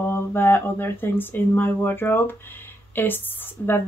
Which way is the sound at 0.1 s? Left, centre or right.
Left.